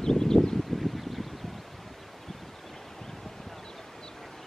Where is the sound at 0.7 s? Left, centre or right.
Centre.